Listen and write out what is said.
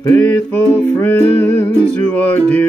Faithful friends who are dear.